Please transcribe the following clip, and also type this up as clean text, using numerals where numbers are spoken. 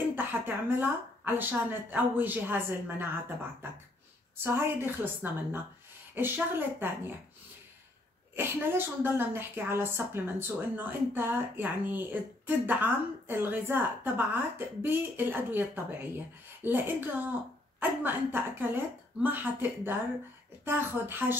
انت حتعملها علشان تقوي جهاز المناعة تبعتك. So هاي دي خلصنا منها. الشغلة الثانية، إحنا ليش بنضلنا بنحكي على ال supplements وانه انت يعني تدعم الغذاء تبعك بالادوية الطبيعية؟ لأنه قد ما انت أكلت ما حتقدر تاخذ حاجة.